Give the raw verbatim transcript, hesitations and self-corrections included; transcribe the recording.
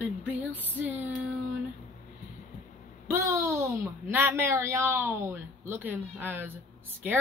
Real soon. Boom! Nightmarionne! Looking as scary.